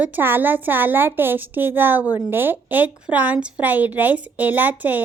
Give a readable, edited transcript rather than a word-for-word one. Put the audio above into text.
చాలా చాలా టేస్టీగా ఉండే egg prawns fried rice ఎలా చేయాలో.